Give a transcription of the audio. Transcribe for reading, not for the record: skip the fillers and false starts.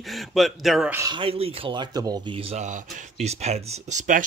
But they're highly collectible, these pens, especially.